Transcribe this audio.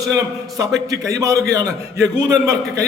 സഭയ്ക്ക് കൈമാറുകയാണ്, യഹൂദന്മാർക്ക്.